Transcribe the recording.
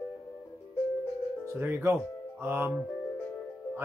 So there you go.